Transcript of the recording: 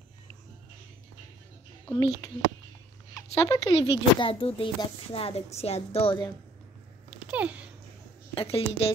Ô, Mica, sabe aquele vídeo da Duda e da Clara que você adora? O quê? Aquele.